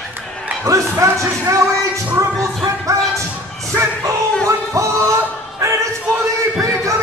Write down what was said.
This match is now a triple threat match, set for one fall, and it's for the